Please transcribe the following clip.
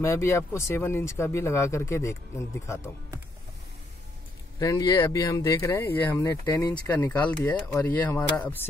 मैं भी आपको 7 इंच का भी लगा करके दिखाता हूँ। फ्रेंड ये अभी हम देख रहे हैं, ये हमने 10 इंच का निकाल दिया है और ये हमारा अब।